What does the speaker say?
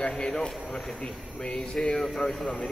Viajero, repetí, me hice otra vez Sudamérica.